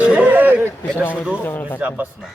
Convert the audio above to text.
এটা শুধু মির্জা আব্বাস না।